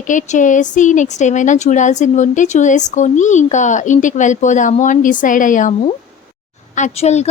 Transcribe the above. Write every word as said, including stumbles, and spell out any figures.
Vacate చేసి next ఏమైనా చూడాల్సింది ఉంటే చూసేసుకొని ఇంకా ఇంటికి వెళ్ళిపోదాము అని డిసైడ్ అయ్యాము. యాక్చువల్గా.